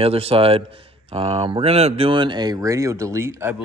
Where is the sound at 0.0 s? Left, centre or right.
Centre.